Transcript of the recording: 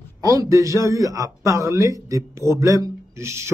Ont déjà eu à parler des problèmes du